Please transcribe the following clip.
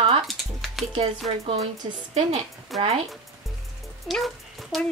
Because we're going to spin it, right? No, we're